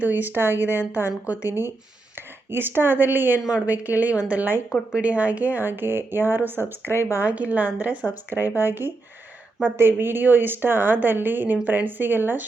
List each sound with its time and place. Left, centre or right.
0.0 s speech: right
6.8 s speech: left
7.3 s speech: right